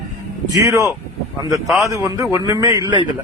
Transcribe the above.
Zero. அந்த தாது வந்து ஒண்ணுமே இல்லை இதுல.